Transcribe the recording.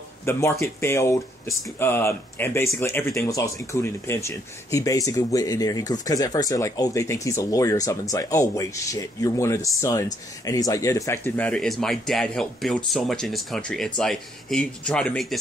The market failed, and basically everything was lost, including the pension. He basically went in there because at first they're like, oh, they think he's a lawyer or something. It's like, oh, wait, shit, you're one of the sons. And he's like, yeah, the fact of the matter is my dad helped build so much in this country. It's like he tried to make this